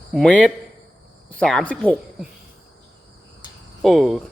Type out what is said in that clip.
เมตร 36 เออ